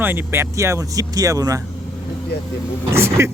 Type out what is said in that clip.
น้อยนี่8เที่ยพุ่น10เที่ยพุ่นวะ เตี้ยเต็มบุ